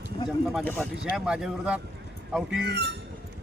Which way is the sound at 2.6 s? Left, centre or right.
Right.